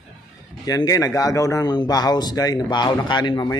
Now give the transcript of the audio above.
Yan guys, nag-aagaw na ng bahaws guys, nabahaw na kanin mamaya.